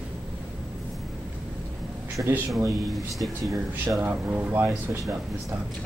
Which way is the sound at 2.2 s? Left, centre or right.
Right.